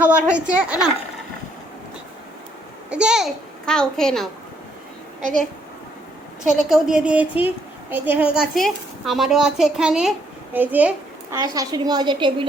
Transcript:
খাবার হয়েছে না, এই যে খাও, খেয়ে নাও। এই যে ছেলেকেও দিয়ে দিয়েছি, এই যে হয়ে গেছে, আমারও আছে এখানে। এই যে, আর শাশুড়ি মা ওই যে টেবিলে।